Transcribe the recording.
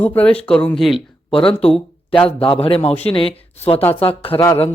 गृहप्रवेश करून घेईल, परंतु त्याच दाभाडे मावशीने स्वतःचा खरा रंग.